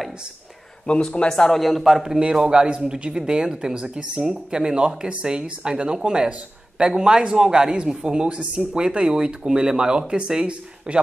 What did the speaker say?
Vamos começar olhando para o primeiro algarismo do dividendo, temos aqui 5, que é menor que 6, ainda não começo. Pego mais um algarismo, formou-se 58, como ele é maior que 6, eu já